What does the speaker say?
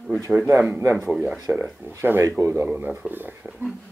Úgyhogy nem fogják szeretni. Semmelyik oldalon nem fogják szeretni.